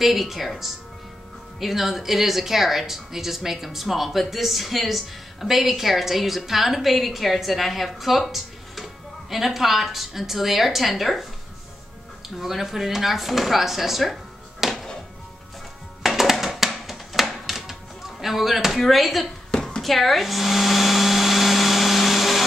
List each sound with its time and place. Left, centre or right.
0.0 s speech: centre
12.4 s speech: centre
14.6 s music: centre
16.2 s music: centre
18.2 s speech: centre
19.8 s blender: centre